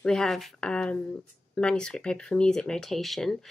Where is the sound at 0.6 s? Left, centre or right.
Left.